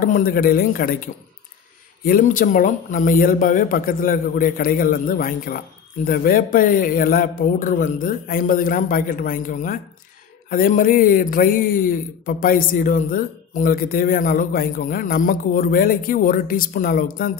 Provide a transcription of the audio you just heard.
மருந்து கடையிலையும் கிடைக்கும். எலுமிச்சம்பழம் நம்ம இயல்பாகவே பக்கத்தில் இருக்கக்கூடிய கடைகள்லேருந்து வாங்கிக்கலாம். இந்த வேப்ப இலை பவுட்ரு வந்து 50 கிராம் பாக்கெட் வாங்கிக்கோங்க. அதே மாதிரி ட்ரை பப்பாய் சீடு வந்து உங்களுக்கு தேவையான அளவுக்கு வாங்கிக்கோங்க. நமக்கு ஒரு வேளைக்கு 1 டீஸ்பூன் அளவுக்கு தான்.